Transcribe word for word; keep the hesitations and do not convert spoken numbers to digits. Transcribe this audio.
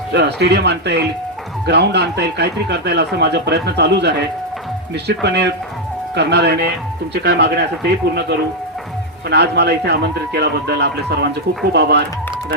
Stadium आणता येईल, ground आणता येईल, काहीतरी करता येईल, असं माझा प्रयत्न चालूच आहे. निश्चितपणे करणार आहे. तुमचे काय मागण्या असेल तेही पूर्ण करू. पण आज मला इथे आमंत्रित केल्याबद्दल आपल्या सर्वांचे खूप खूप आभार.